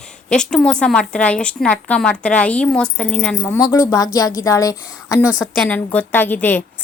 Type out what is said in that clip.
ಎಷ್ಟು ಮೋಸ ಮಾಡ್ತೀರಾ, ಎಷ್ಟು ನಾಟಕ ಮಾಡ್ತೀರಾ? ಈ ಮೋಸದಲ್ಲಿ ನನ್ನ ಮೊಮ್ಮಗಳು ಭಾಗಿಯಾಗಿದ್ದಾಳೆ ಅನ್ನೋ ಸತ್ಯ ನನಗೆ ಗೊತ್ತಾಗಿದೆ.